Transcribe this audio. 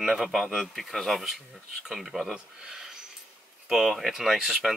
Never bothered because obviously I just couldn't be bothered. But it's nice to spend